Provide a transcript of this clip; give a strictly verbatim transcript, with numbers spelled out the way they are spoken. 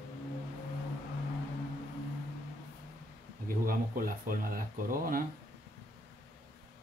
Aquí jugamos con la forma de las coronas.